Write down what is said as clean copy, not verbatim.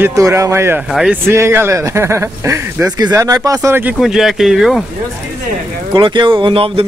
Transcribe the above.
Iturama aí, ó. Aí sim, hein, galera. Deus quiser, nós passando aqui com o Jack aí, viu? Deus quiser. Coloquei o nome do